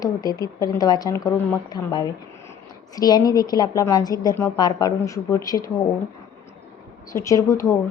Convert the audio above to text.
होते तिथपर्यंत वाचन करून मग थांबावे. स्त्रियांनी देखील आपला मासिक धर्म पार पाडून शुचिर्भूत होऊन.